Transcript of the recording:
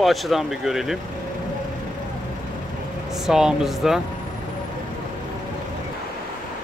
Bu açıdan bir görelim. Sağımızda.